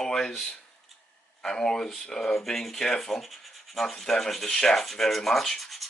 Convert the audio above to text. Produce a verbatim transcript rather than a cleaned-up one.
Always, I'm always uh, being careful not to damage the shaft very much.